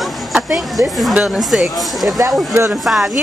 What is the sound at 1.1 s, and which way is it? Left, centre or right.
Speech, centre.